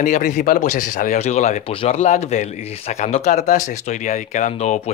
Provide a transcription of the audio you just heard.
Mecánica principal pues es esa, ya os digo, la de Push Your Luck, de ir sacando cartas. Esto iría quedando pues.